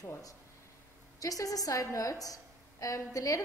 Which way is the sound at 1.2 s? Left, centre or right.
Left.